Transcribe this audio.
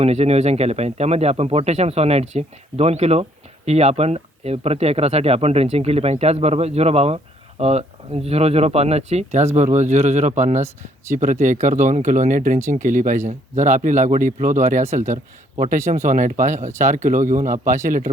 होण्याचे नियोजन केले पाहिजे. त्यामध्ये आपण पोटॅशियम सोनाईटची 2 किलो ही आपण प्रति एकरासाठी आपण ड्रेंचिंग केली पाहिजे. त्याचबरोबर 052 0050ची, त्याचबरोबर 0050ची प्रति एकर 2 किलोने ड्रेंचिंग केली पाहिजे. जर आपली लागवड ही फ्लोद्वारे असेल तर पोटॅशियम सोनाईट 4 किलो घेऊन 500 लिटर.